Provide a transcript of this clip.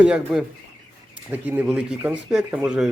Якби такий невеликий конспект, а може.